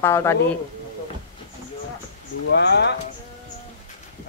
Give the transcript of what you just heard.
Kapal tadi. Dua.